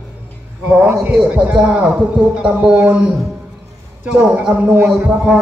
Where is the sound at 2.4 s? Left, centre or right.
Centre.